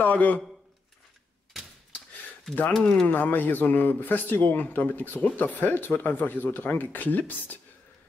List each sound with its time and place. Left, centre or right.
0.0 s speech: left
2.7 s speech: centre
3.1 s speech: left